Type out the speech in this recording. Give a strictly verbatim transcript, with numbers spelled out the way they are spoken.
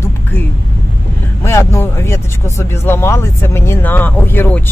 Дубки. Ми одну веточку собі зламали, це мені на огірочок.